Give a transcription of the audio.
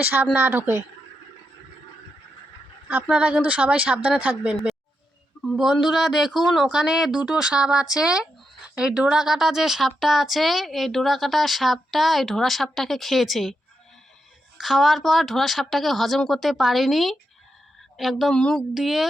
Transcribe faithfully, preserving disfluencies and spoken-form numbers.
সাপ না ঢোকে। আপনারা কিন্তু সবাই সাবধানে থাকবেন। বন্ধুরা দেখুন, ওখানে দুটো সাপ আছে। এই ডোরা কাটা যে সাপটা আছে, এই ডোরা কাটা সাপটা এই ঢোড়া সাপটাকে খেয়েছে। খাওয়ার পর ঢোড়া সাপটাকে হজম করতে পারেনি, একদম মুখ দিয়ে।